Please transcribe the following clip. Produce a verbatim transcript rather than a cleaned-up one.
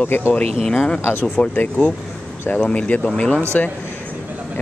Toque original a su Ford Coupe, o sea, dos mil diez dos mil once.